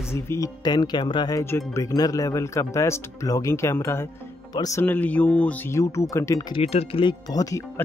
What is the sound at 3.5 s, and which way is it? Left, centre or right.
Speech, left.